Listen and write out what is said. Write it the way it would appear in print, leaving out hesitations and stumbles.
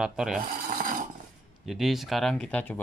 Ya. Jadi sekarang kita coba.